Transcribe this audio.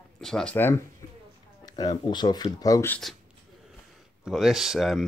So that's them. Also through the post, I've got this.